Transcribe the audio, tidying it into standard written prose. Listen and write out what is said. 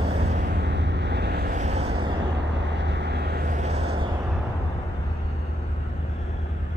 (no speech)